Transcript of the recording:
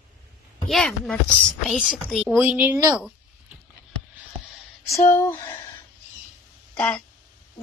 Yeah, that's basically all you need to know. So, that.